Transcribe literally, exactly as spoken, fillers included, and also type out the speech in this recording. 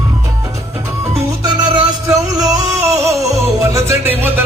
నూతన రాష్ట్రంలో అలజడి మొదలు.